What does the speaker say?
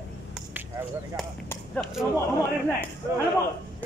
Alamak, alamak dia naik. Alamak.